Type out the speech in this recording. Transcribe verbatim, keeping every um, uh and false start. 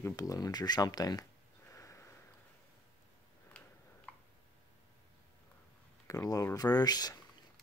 Balloons or something. Go to low reverse.